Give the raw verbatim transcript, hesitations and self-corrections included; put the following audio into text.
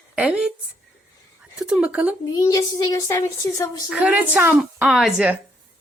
Evet. Tutun bakalım. Büyüyünce size göstermek için sabırsızlanıyorum. Karaçam ağacı.